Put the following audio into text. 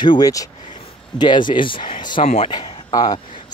To which Des is somewhat